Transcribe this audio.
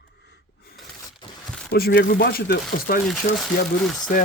В общем, як ви бачите, останній час я беру все.